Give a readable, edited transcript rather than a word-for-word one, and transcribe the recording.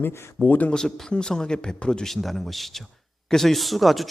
모든 것을 풍성하게 베풀어 주신다는 것이죠. 그래서 이 수가 아주